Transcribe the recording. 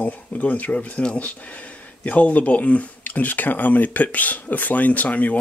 We're going through everything else. You hold the button and just count how many pips of flying time you want.